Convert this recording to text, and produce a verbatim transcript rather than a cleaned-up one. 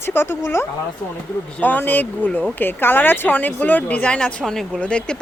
কতগুলো? কালার আছে অনেকগুলো, ডিজাইন আছে অনেকগুলো। অনেকগুলো। ওকে, কালার আছে চাইলে এক পিসও নিতে পারবেন অনেকগুলো, ডিজাইন আছে আপনারা। অনেকগুলো, দেখতে।